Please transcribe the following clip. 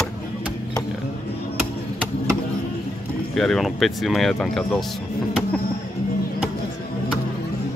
Qui arrivano pezzi di maglietta anche addosso.